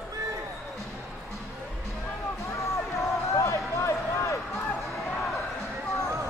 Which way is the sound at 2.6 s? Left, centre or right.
Left.